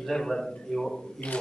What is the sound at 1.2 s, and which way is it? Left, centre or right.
Speech, left.